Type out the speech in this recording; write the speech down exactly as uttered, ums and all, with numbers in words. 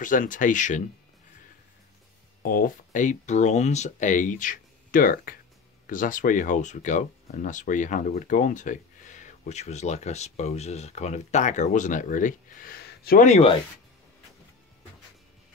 Representation of a Bronze Age dirk, because that's where your holes would go and that's where your handle would go onto, which was like, I suppose, as a kind of dagger, wasn't it, really? So anyway,